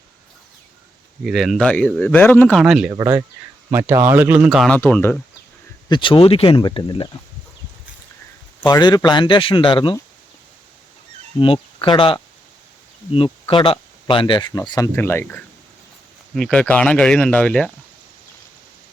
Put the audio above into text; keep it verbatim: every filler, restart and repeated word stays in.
ഇതെന്താ, ഇത് വേറൊന്നും കാണാനില്ല ഇവിടെ. മറ്റാളുകളൊന്നും കാണാത്തതുകൊണ്ട് ഇത് ചോദിക്കാനും പറ്റുന്നില്ല. പഴയൊരു പ്ലാന്റേഷൻ ഉണ്ടായിരുന്നു, മുക്കട നുക്കട പ്ലാന്റേഷനോ സംതിങ് ലൈക്ക്. നിങ്ങൾക്ക് കാണാൻ കഴിയുന്നുണ്ടാവില്ല.